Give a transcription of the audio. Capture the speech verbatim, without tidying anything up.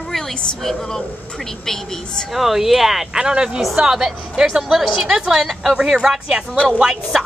Really sweet little pretty babies. Oh yeah, I don't know if you saw, but there's some little, she, this one over here, Roxy has some little white socks.